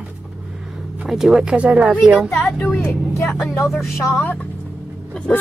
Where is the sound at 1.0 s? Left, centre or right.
Centre.